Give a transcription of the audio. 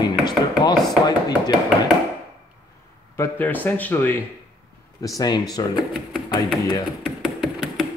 Cleaners. They're all slightly different, but they're essentially the same sort of idea.